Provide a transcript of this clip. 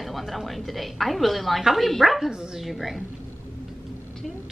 The one that I'm wearing today. I really like. How many brow pencils did you bring? Two.